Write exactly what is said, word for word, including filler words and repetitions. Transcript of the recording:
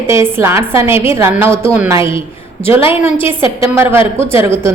అయితే స్లాట్స్ అనేవి రన్ అవుతూ ఉన్నాయి. జూలై నుంచి సెప్టెంబర్ వరకు జరుగుతుంది.